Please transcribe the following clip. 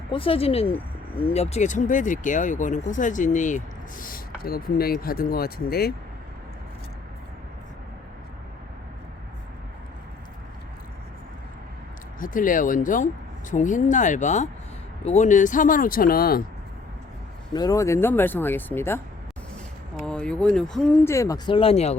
꽃사진은 옆쪽에 첨부해 드릴게요. 요거는 꽃사진이 제가 분명히 받은 것 같은데, 카틀레야 원종 종헨나 알바, 요거는 45,000원으로 랜덤 발송하겠습니다. 요거는 황제 막설라니아.